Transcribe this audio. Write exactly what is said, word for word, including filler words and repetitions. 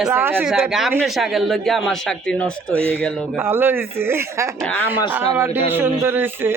শাক, আপনার শাকের লোক আমার শাকটি নষ্ট হয়ে গেল। ভালো হয়েছে। আমার আমার শাকের কারণে। সুন্দর হয়েছে।